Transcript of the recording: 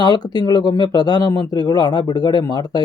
4 ತಿಂಗಳಿಗೊಮ್ಮೆ ಪ್ರಧಾನಮಂತ್ರಿಗಳು ಹಣ ಬಿಡುಗಡೆ ಮಾಡ್ತಾ.